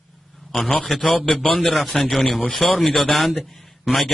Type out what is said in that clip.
آن‌ها خطاب به باند رفسنجانی هشدار می‌دادند. مگر.